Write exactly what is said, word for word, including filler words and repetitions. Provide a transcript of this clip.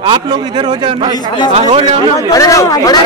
आप लोग इधर हो जाओ ना, हो जाओ ना।